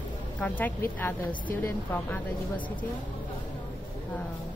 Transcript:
Contact with other students from other university.